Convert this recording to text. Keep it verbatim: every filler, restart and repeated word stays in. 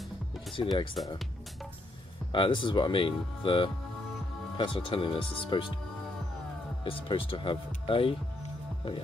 You can see the eggs there. Uh, this is what I mean. The person attending this is supposed to, is supposed to have a oh yeah.